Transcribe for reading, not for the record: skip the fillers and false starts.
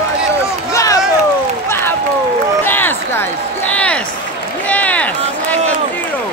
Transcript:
Vamos! Vamos! Yes, guys! Yes! Yes! 2-0.